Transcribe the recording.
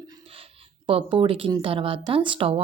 పప్పు ఉడికిన తర్వాత స్టవ్.